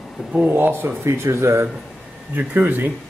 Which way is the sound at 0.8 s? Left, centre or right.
Right.